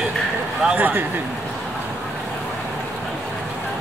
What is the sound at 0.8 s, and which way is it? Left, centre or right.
Speech, right.